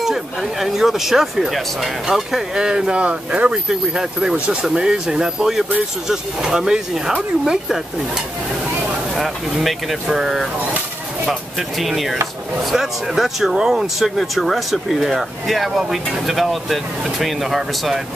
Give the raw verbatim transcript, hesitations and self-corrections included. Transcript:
Jim, and, and you're the chef here. Yes, I am. Okay, and uh, everything we had today was just amazing. That bouillabaisse was just amazing. How do you make that thing? Uh, we've been making it for about fifteen years. So. That's, that's your own signature recipe there. Yeah, well, we developed it between the Harborside.